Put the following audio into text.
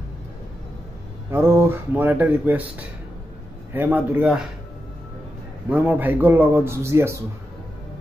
আৰু মোৰ এটা ৰিকুৱেষ্ট, হে মা দুৰ্গা, মই মোৰ ভাগ্যৰ লগত যুঁজি আছোঁ।